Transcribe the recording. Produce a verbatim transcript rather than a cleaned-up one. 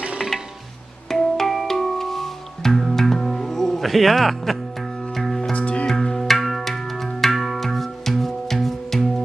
Ooh. Yeah. That's deep.